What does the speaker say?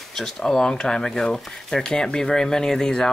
just a long time ago. There can't be very many of these out.